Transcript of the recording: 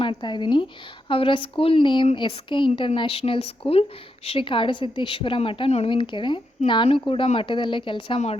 ಮಾಡ್ತಾಯಿದ್ದೀನಿ. ಅವರ school name SK International School, Shri Kadasiddeshwara Math, Nonavinakere. ನಾನು ಕೂಡ ಮಠದಲ್ಲೇ ಕೆಲಸ ಮಾಡೋದು.